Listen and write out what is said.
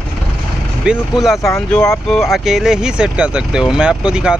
बिल्कुल आसान, जो आप अकेले ही सेट कर सकते हो। मैं आपको दिखा।